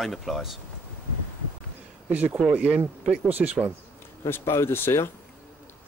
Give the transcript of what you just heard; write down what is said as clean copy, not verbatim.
Applies. This is a quality end. Vic, what's this one? That's Boadicea.